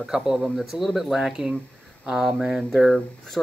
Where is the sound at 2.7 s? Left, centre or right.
Centre.